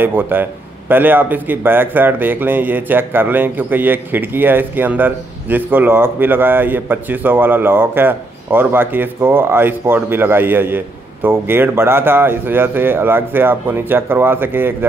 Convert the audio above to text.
होता है। पहले आप इसकी बैक साइड देख लें, ये चेक कर लें, क्योंकि ये खिड़की है इसके अंदर जिसको लॉक भी लगाया, ये 2500 वाला लॉक है और बाकी इसको आई स्पॉट भी लगाई है। ये तो गेट बड़ा था, इस वजह से अलग से आपको नहीं चेक करवा सके, एक।